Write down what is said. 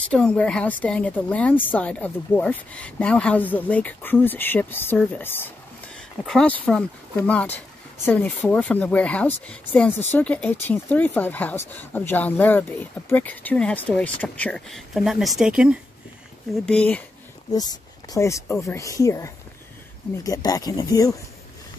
Stone warehouse standing at the land side of the wharf now houses the Lake Cruise Ship Service. Across from Vermont 74 from the warehouse stands the circa 1835 house of John Larrabee, a brick 2.5-story structure. If I'm not mistaken, it would be this place over here. Let me get back into view.